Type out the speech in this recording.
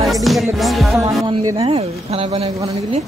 Marketing कर लेते हैं, कुछ सामान वामान लेना है खाना बनाने के लिए।